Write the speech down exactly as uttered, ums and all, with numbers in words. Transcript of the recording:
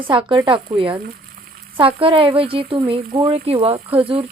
साखर टाकूयात. साखरऐवजी तुम्ही गूळ किंवा खजूर.